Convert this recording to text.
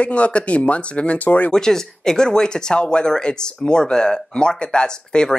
Taking a look at the months of inventory, which is a good way to tell whether it's more of a market that's favoring